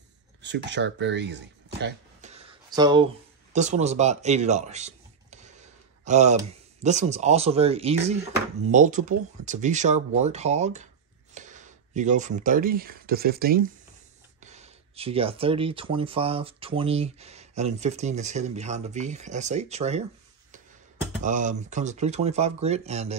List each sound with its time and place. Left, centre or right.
0.4 s speech: right
2.3 s a sound: centre
6.8 s speech: centre
21.2 s speech: right